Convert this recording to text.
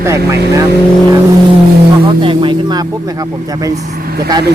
แตกใหม่นะครับ พอเขาแตกใหม่ขึ้นมาปุ๊บนะครับ ผมจะกลายเป็น